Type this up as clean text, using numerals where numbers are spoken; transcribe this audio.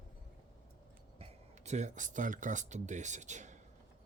Це сталь К110.